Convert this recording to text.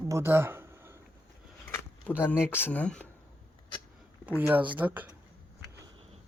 Bu da Nexon'ın. Bu yazlık.